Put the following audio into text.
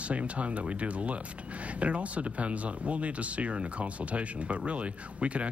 Same time that we do the lift. And it also depends on, we'll need to see her in a consultation, but really we could